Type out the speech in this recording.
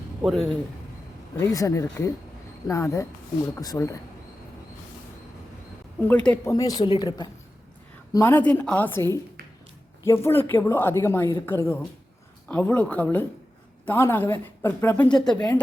ஒரு ரீசன் இருக்குது. நான் அதை உங்களுக்கு சொல்கிறேன். உங்கள்கிட்ட எப்போவுமே சொல்லிகிட்ருப்பேன், மனதின் ஆசை எவ்வளோக்கு எவ்வளோ அதிகமாக இருக்கிறதோ அவ்வளோக்கு அவ்வளோ தானாகவே பிரபஞ்சத்தை வேண்ட.